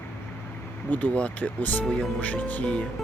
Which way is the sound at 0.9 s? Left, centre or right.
Left.